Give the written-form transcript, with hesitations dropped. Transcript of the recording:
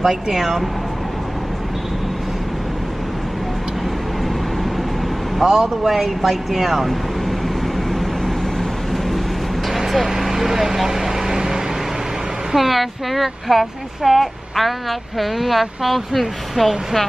Bite down. All the way, bite down. It's a blueberry muffin. From my favorite coffee shop, I'm not kidding you, I fell asleep so fast.